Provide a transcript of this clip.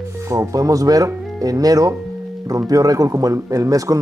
Como podemos ver, enero rompió récord como el mes con